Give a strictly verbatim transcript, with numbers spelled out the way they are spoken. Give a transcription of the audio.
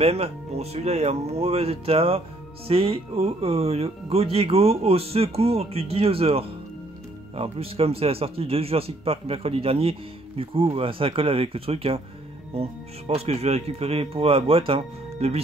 Même, bon, celui-là est en mauvais état. C'est au, euh, Go Diego au secours du dinosaure. Alors, en plus, comme c'est la sortie de Jurassic Park mercredi dernier, du coup, bah, ça colle avec le truc. Hein. Bon, je pense que je vais récupérer pour la boîte, hein, le.